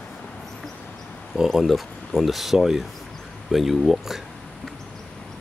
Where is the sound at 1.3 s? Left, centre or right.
Centre.